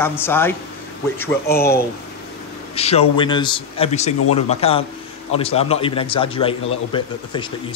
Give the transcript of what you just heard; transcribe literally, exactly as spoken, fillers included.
Hand side, which were all show winners, every single one of them. I can't, honestly, I'm not even exaggerating a little bit that the fish that you